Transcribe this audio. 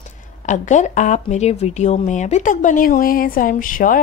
अगर आप मेरे वीडियो में अभी तक बने हुए हैं, सो I am sure.